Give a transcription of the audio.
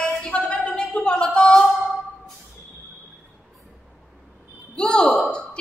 কি হতে পারে তুমি একটু বলো তো? গুড।